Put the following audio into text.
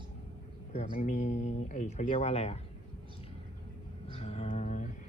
เผื่อมันมีไอเขาเรียกว่าอะไรอ่ะ